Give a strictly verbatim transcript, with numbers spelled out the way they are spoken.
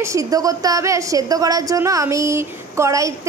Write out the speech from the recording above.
সিদ্ধ করতে হবে। আর সেদ্ধ করার জন্য আমি কড়াইতে।